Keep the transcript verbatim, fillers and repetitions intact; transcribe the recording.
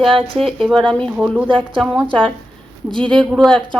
আছে। এবার আমি হলুদ এক চামচ আর জিরে গুঁড়ো এক চামচ।